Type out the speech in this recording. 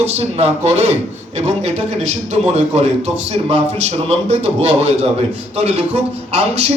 তাফসীর না করে এবং এটাকে নিষিদ্ধ মনে করে, তাফসীর মাহফিল শিরোনামটাই তো ভুয়া হয়ে যাবে। তাহলে লেখক আংশিক।